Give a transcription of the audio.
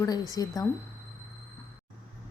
కూడా వేసేద్దాం.